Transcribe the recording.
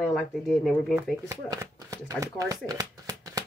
Like they did, and they were being fake as fuck. Just like the card said.